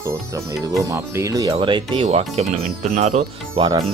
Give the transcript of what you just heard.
స్తోత్రం. ఇదిగో మా ప్రియులు ఎవరైతే ఈ వాక్యమును వింటున్నారో వారందరూ.